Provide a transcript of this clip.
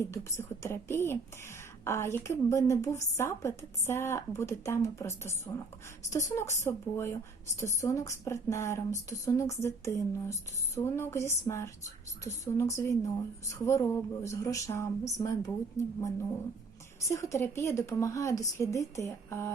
До психотерапії, яким би не був запит, це буде тема про стосунок. Стосунок з собою, стосунок з партнером, стосунок з дитиною, стосунок зі смертю, стосунок з війною, з хворобою, з грошами, з майбутнім, минулим. Психотерапія допомагає дослідити